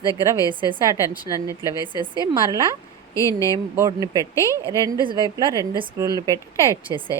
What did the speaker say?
దగ్గర వేసేసి ఆ టెన్షన్ అన్నిట్లో వేసేసి మరలా ఈ నేమ్ బోర్డుని పెట్టి రెండు వైపులా రెండు స్క్రూలు పెట్టి టైట్ చేసేయాలి.